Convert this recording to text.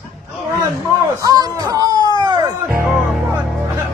One more song. Encore! Encore! One.